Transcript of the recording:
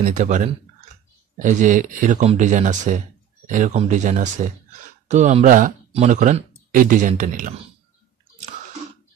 নিতে পারেন। এই যে এরকম ডিজাইন আছে, এরকম ডিজাইন আছে। তো আমরা মনে করেন এই ডিজাইনটা নিলাম।